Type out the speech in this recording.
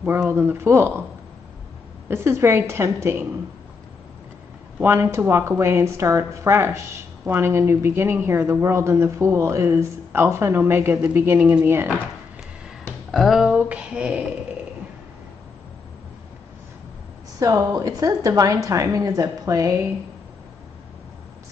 World and the Fool. This is very tempting. Wanting to walk away and start fresh, wanting a new beginning here. The World and the Fool is Alpha and Omega, the beginning and the end. Okay. So it says divine timing is at play.